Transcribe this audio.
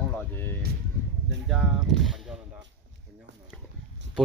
Los ces ncaj ncaj qhov ncauj no ntag.